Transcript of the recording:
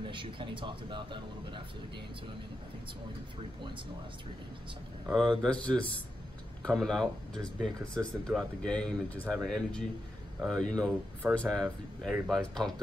Issue. Kenny talked about that a little bit after the game too. I mean, I think it's only been 3 points in the last 3 games in the second half. That's just coming out, just being consistent throughout the game and just having energy. First half, everybody's pumped.